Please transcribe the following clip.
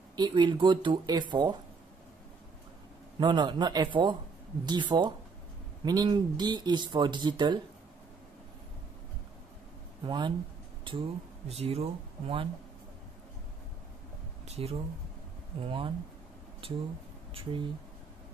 It will go to A4. No, not A4, D4, meaning D is for digital. 1 2 0 1 0 1 2 3.